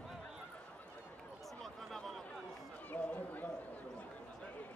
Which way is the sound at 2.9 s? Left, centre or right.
Left.